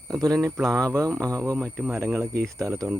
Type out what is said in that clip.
അതുപോലെ തന്നെ പ്ലാവ്, മാവ്, മറ്റു മരങ്ങളൊക്കെ ഈ സ്ഥലത്തുണ്ട്.